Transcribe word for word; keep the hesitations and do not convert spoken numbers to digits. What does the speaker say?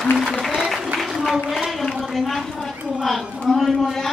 The best traditional wear ia mo te gaki faka-Tuvalu. Fakamolemole.